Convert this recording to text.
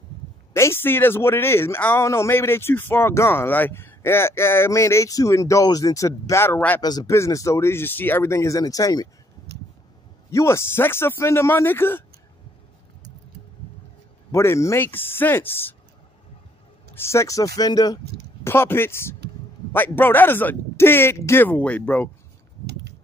They see it as what it is. I don't know. Maybe they too far gone. Like, yeah, I mean, they too indulged into battle rap as a business, so they just see everything as entertainment. You a sex offender, my nigga? But it makes sense. Sex offender, puppets. Like, bro, that is a dead giveaway, bro.